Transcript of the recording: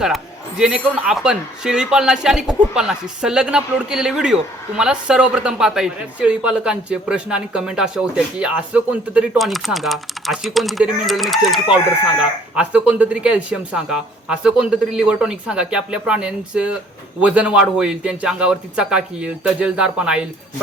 करा, जेणेकरून आपण शेळीपालनाशी आणि कुक्कुटपालनाशी संलग्न अपलोड केलेले व्हिडिओ तुम्हाला सर्वप्रथम पाहता येतील. शेळी पालकांचे प्रश्न आणि कमेंट अशा होत्या की असं कोणतं तरी टॉनिक सांगा, अशी कोणती तरी मिनरल मिक्सचरची पावडर सांगा, असं कोणतं तरी कॅल्शियम सांगा, असं कोणतं तरी लिव्हर टॉनिक सांगा की आपल्या प्राण्यांचं वजन वाढ होईल, त्यांच्या अंगावरती चकाकी येईल, तजेलदारपणा येईल.